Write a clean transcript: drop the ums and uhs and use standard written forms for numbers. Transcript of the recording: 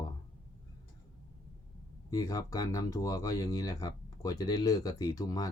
นี่ครับการทำทัวร์ก็อย่างนี้แหละครับ กว่าจะได้เลิกก็4 ทุ่ม 5